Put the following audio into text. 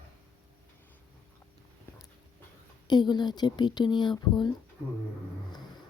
এগুলো হচ্ছে পিটুনিয়া ফুল।